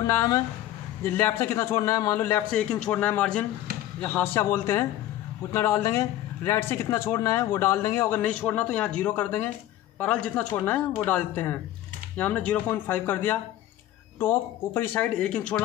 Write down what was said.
है हमें ये लेफ्ट से कितना छोड़ना है, मान लो लेफ्ट से 1 इंच छोड़ना है मार्जिन, या हाशिया बोलते हैं, उतना डाल देंगे। राइट से कितना छोड़ना है वो डाल देंगे, अगर नहीं छोड़ना तो यहाँ 0 कर देंगे। बहरहाल जितना छोड़ना है वो डाल देते हैं। यहाँ हमने 0.5 कर दिया। टॉप ऊपरी साइड 1 इंच छोड़ना।